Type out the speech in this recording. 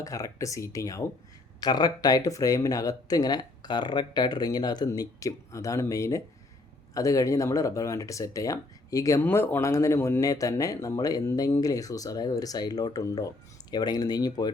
Correct seating ആവും. കറക്റ്റായിട്ട് ഫ്രെയിമിനകത്ത് ഇങ്ങനെ കറക്റ്റായിട്ട് റിങ്ങിനകത്ത് നിൽക്കും. അതാണ് മെയിൻ. അത് കഴിഞ്ഞ് നമ്മൾ റബ്ബർ ബാൻഡിട്ട് സെറ്റ് ചെയ്യാം. ഈ ഗമ്മ് ഉണങ്ങുന്നതിന് മുന്നേ തന്നെ നമ്മൾ എന്തെങ്കിലും ഇഷ്യൂസ്, അതായത് ഒരു സൈഡിലോട്ടുണ്ടോ, എവിടെയെങ്കിലും നീങ്ങിപ്പോയിട്ടുണ്ടോ.